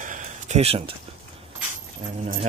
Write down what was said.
Patient. And I